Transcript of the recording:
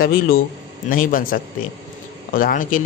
सभी लोग नहीं बन सकते। उदाहरण के लिए।